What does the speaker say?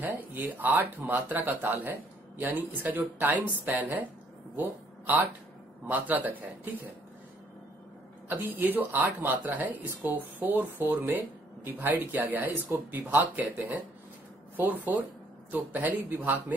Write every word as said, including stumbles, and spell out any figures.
है ये आठ मात्रा का ताल है, यानी इसका जो टाइम स्पैन है वो आठ मात्रा तक है। ठीक है, अभी ये जो आठ मात्रा है इसको फोर फोर में डिवाइड किया गया है, इसको विभाग कहते हैं। फोर फोर, तो पहली विभाग में।